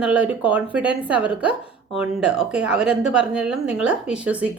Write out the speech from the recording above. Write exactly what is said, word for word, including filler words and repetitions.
എന്നുള്ള ഒരു കോൺഫിഡൻസ് അവർക്ക് ഉണ്ട്. ഓക്കെ, അവരെന്ത് പറഞ്ഞാലും നിങ്ങൾ വിശ്വസിക്കും.